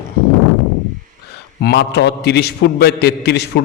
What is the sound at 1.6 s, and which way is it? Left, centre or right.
A man's voice, left.